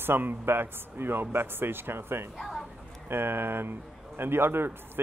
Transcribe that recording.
Some backstage kind of thing. And the other thing.